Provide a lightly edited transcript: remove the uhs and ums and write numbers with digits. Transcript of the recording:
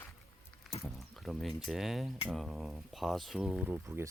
그러면 이제 과수로 보겠습니다.